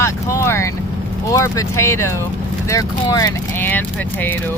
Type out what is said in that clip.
Corn or potato. They're corn and potato.